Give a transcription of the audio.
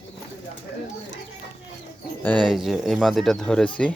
এই যে এই মাদিটা ধরেছি।